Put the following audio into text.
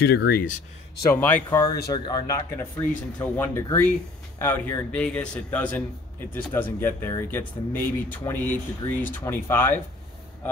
Degrees. So my cars are not going to freeze until 1 degree. Out here in Vegas, it just doesn't get there. It gets to maybe 28 degrees, 25.